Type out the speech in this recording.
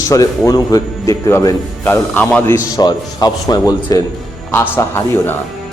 ঈশ্বরের অনুগ্রহ দেখতে পাবেন। কারণ আমাদের ঈশ্বর সবসময় বলছেন, আশা হারিও না।